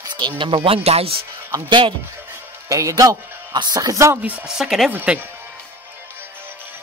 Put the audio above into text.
It's game number 1, guys. I'm dead. There you go. I suck at zombies. I suck at everything.